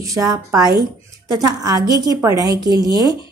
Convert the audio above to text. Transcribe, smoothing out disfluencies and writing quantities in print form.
शिक्षा पाई तथा आगे की पढ़ाई के लिए।